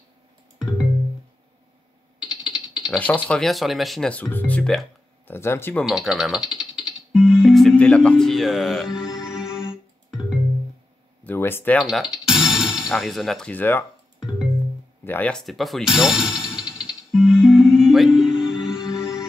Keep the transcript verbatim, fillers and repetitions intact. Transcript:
La chance revient sur les machines à sous. Super. Ça faisait un petit moment quand même. Hein. Excepté la partie euh, de western, là. Arizona Treasure. Derrière, c'était pas folichon. Oui.